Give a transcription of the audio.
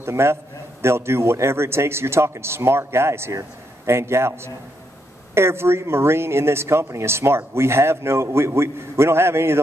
The meth. They'll do whatever it takes. You're talking smart guys here and gals. Every Marine in this company is smart. We don't have any of